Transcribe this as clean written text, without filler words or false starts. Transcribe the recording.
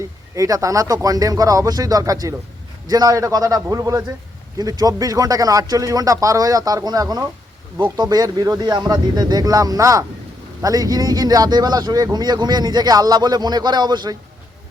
এইটা তানার তো কন্ডেম করা অবশ্যই দরকার ছিল যে না, এটা কথাটা ভুল বলেছে। কিন্তু 24 ঘন্টা কেন, 48 ঘন্টা পার হয়ে যায়, তার কোনো এখনও বক্তব্যের বিরোধী আমরা দিতে দেখলাম না। তাহলে কি রাতের বেলা শুয়ে ঘুমিয়ে ঘুমিয়ে নিজেকে আল্লাহ বলে মনে করে? অবশ্যই।